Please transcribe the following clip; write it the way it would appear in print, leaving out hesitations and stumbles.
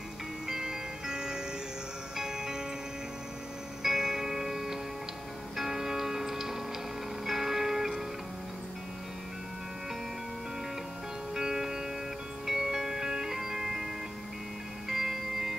(no speech)